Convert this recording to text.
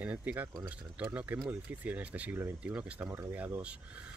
Genética con nuestro entorno, que es muy difícil en este siglo XXI, que estamos rodeados